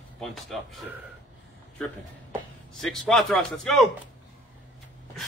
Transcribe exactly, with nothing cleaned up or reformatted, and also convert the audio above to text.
Bunched up, shit. Tripping. Six squat thrusts, let's go.